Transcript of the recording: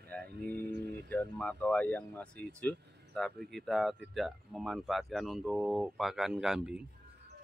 Ya, ini daun matoa yang masih hijau, tapi kita tidak memanfaatkan untuk pakan kambing.